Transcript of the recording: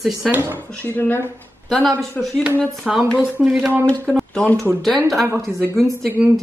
Cent, verschiedene. Dann habe ich verschiedene Zahnbürsten wieder mal mitgenommen. Dontodent, einfach diese günstigen,